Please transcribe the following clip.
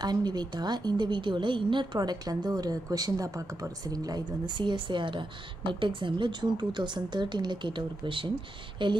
I'm Nivetha. இந்த வீடியோவில் inner ப்ராடக்ட்லேருந்து ஒரு கொஷின் தான் பார்க்க போகிறோம், சரிங்களா? இது வந்து சிஎஸ்ஐஆர் நெட் எக்ஸாமில் ஜூன் 2013 கேட்ட ஒரு கொஷின்.